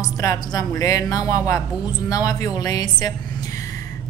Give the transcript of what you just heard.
Tratos à mulher, não ao abuso, não à violência.